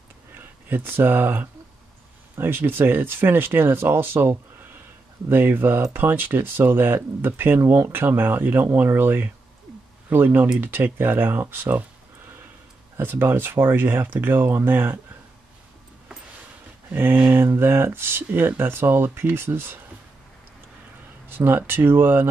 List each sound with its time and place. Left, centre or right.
0.3 s speech: right
12.9 s speech: right
16.9 s speech: right
21.3 s speech: right